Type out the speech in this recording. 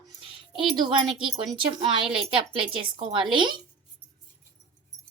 ఈ దువ్వానికి కొంచెం ఆయిల్ అయితే అప్లై చేసుకోవాలి.